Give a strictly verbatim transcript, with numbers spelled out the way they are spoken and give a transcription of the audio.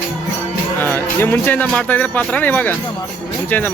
ಹಾಂ, ನೀವು ಮುಂಚೆಯಿಂದ ಮಾಡ್ತಾ ಇದ್ರೆ ಪಾತ್ರನ ಇವಾಗ? ಮುಂಚೆಯಿಂದ.